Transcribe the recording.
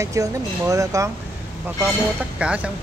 Trương đến mùng 10 bà con. Bà con mua tất cả sản.